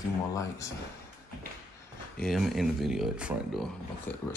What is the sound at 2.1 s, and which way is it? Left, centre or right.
Speech, centre.